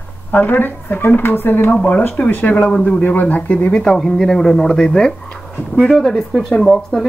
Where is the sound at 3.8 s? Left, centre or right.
Centre.